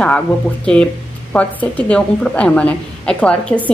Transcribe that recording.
Água, porque pode ser que dê algum problema, né? É claro que assim,